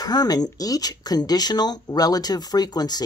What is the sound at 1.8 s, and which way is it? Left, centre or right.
Speech, left.